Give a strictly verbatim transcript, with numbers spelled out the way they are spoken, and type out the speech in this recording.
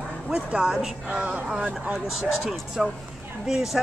with Dodge uh, on August sixteenth. So these have